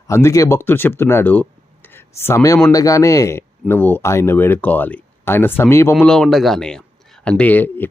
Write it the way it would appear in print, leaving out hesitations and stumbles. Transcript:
అందుకే భక్తుడు చెప్తున్నాడు, సమయం ఉండగానే నువ్వు ఆయన వేడుకోవాలి, ఆయన సమీపంలో ఉండగానే. అంటే.